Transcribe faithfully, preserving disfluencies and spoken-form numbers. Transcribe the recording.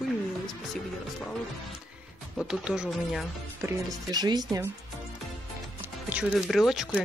Милый, спасибо Ярославу. Вот тут тоже у меня прелести жизни. Хочу этот брелочек.